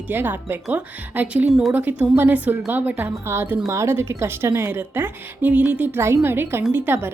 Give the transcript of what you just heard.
ರೀತಿಯಾಗಿ ಹಾಕಬೇಕು. ಆ್ಯಕ್ಚುಲಿ ನೋಡೋಕ್ಕೆ ತುಂಬಾ ಸುಲಭ, ಬಟ್ ಅದನ್ನು ಮಾಡೋದಕ್ಕೆ ಕಷ್ಟನೇ ಇರುತ್ತೆ. ನೀವು ಈ ರೀತಿ ಟ್ರೈ ಮಾಡಿ, ಖಂಡಿತ ಬರುತ್ತೆ.